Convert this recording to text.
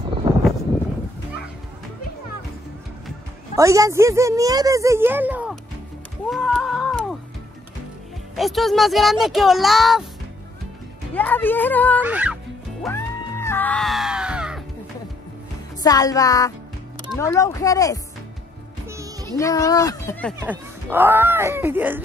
Oigan, si es de nieve, es de hielo. ¡Wow! Esto es más grande que Olaf. ¿Ya vieron? ¡Wow! Salva, no lo agujeres. Sí. No. ¡Ay, Dios